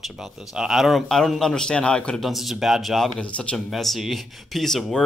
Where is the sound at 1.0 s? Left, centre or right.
Centre.